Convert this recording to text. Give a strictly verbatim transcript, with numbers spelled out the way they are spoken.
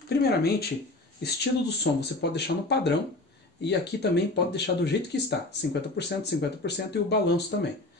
Primeiramente, estilo do som você pode deixar no padrão e aqui também pode deixar do jeito que está, cinquenta por cento, cinquenta por cento e o balanço também.